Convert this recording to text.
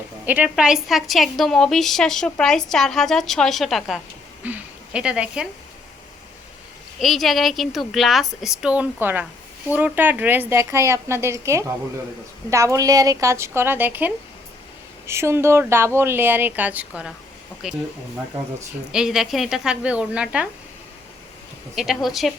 এটার প্রাইস থাকছে একদম অবিশ্বাস্য প্রাইস, 4600 টাকা। এটা দেখেন, এই জায়গায় কিন্তু গ্লাস স্টোন করা। পুরোটা ড্রেস দেখাই আপনাদেরকে। ডাবল লেয়ারে কাজ। ডাবল লেয়ারে কাজ করা, দেখেন সুন্দর ডাবল লেয়ারে কাজ করা। ওকে, ওড়না কাজ আছে। এই যে দেখেন, এটা থাকবে ওড়নাটা। এটা হচ্ছে।